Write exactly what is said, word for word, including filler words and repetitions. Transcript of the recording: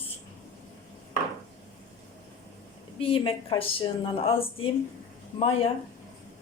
Bir yemek kaşığından az diyeyim maya.